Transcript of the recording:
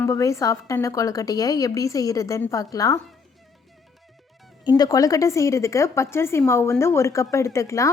ரொம்பவே சாஃப்டான கொழுக்கட்டையை எப்படி செய்கிறதுன்னு பார்க்கலாம். இந்த கொழுக்கட்டை செய்கிறதுக்கு பச்சரிசி மாவு வந்து 1 கப் எடுத்துக்கலாம்.